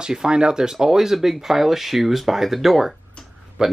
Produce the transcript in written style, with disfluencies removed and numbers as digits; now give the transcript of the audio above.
You find out there's always a big pile of shoes by the door. But